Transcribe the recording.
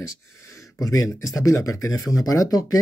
Pues bien, esta pila pertenece a un aparato que